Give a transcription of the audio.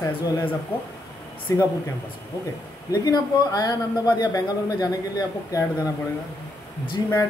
As well as आपको Singapore campus में। Okay, लेकिन आपको IIM Ahmedabad या बेंगलोर में जाने के लिए आपको कैट देना पड़ेगा, GMAT।